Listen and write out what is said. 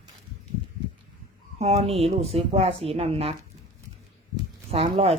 ห่อนี่รู้สึกว่าสีน้ำหนัก